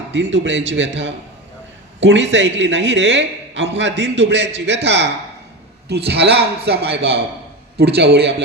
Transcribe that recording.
दीनदुबळ्यांची व्यथा. कुणीच ऐकली नाही रे आम्हा दीनदुबळ्यांची व्यथा, तू झाला आमचा मायबाप. पुढच्या ओळी आपल्या.